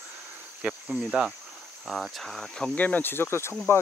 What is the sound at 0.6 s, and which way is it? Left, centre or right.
Cricket, centre.